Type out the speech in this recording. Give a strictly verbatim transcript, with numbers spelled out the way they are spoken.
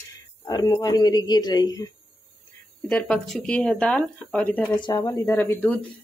और मोबाइल मेरी गिर रही है। इधर पक चुकी है दाल और इधर है चावल। इधर अभी दूध।